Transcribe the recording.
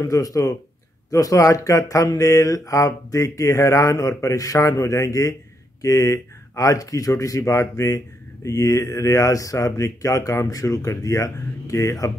दोस्तों आज का थंबनेल आप देख के हैरान और परेशान हो जाएंगे कि आज की छोटी सी बात में ये रियाज साहब ने क्या काम शुरू कर दिया कि अब।